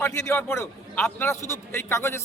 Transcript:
পাঠিয়ে দেওয়ার পরেও আপনারা শুধু এই কাগজে।